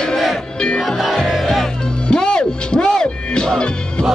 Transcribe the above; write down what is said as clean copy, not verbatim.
Uou, uou!